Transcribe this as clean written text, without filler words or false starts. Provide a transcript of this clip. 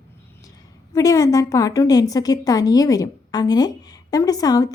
ഇവിടെ വന്നാൽ പാട്ടും ഡാൻസൊക്കെ തനിയെ വരും. അങ്ങനെ നമ്മുടെ സാവിത്രി.